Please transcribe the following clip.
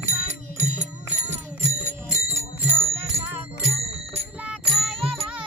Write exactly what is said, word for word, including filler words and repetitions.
पाणी घेऊन येते सोन्याचा गोळा तुला खायला.